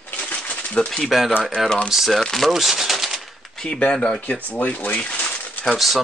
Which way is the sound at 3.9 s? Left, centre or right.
Centre.